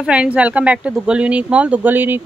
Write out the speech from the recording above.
Friends, welcome back to Duggal Unique Mall. Duggal Unique.